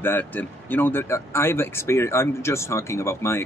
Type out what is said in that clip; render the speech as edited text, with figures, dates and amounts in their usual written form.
That, you know, that I've experienced, I'm just talking about my